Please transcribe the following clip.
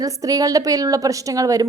സ്ത്രീകളുടെ പേരിലുള്ള പ്രശ്നങ്ങൾ വരും.